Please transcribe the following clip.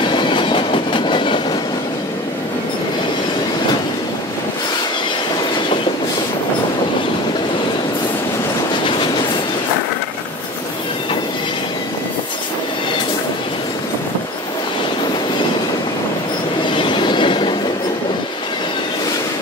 (no speech)